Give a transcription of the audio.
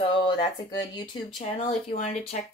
So that's a good YouTube channel if you wanted to check